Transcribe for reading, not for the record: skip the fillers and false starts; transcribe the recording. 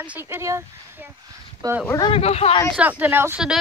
And seek video. Yeah. But we're gonna go find something else to do.